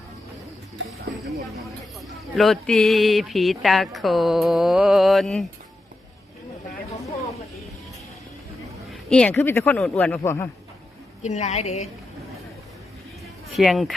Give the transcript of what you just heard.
โรตีผีตาโขน อีหยังคือมีแต่คนอ้วนๆ มาพวกเฮา กินหลายเด้ เชียง